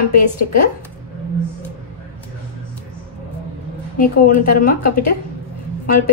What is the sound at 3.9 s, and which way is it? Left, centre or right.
A woman's voice, centre.